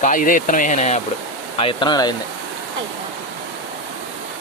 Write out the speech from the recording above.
ఇదే ఇత్తనం వేసాను అప్పుడు, ఆ ఇత్తనం ఇలా అయింది.